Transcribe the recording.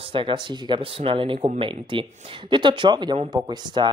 Classifica personale nei commenti. Detto ciò, vediamo un po' questa.